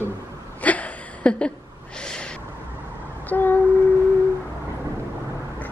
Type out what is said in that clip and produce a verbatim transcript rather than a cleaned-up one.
짠!